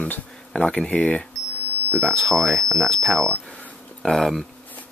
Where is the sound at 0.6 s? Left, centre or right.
Left.